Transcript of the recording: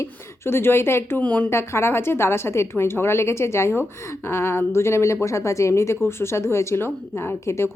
শুধু জয়িতা একটু মনটা খারাপ আছে, দাদার সাথে একটুখানি ঝগড়া লেগেছে। যাই হোক, দুজনে মিলে প্রসাদ পাচ্ছে, এমনিতে খুব সুস্বাদু হয়েছিল আর খেতেও।